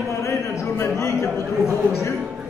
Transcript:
Morin, notre journalier qui n'a pas trop froid aux yeux.